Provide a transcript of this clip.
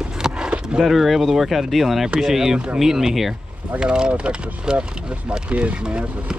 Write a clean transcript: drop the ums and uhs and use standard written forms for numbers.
Glad we were able to work out a deal, and I appreciate you meeting me here. I got all this extra stuff. This is my kids, man. This is